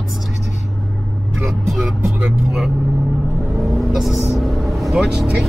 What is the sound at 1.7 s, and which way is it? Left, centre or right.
Speech, centre.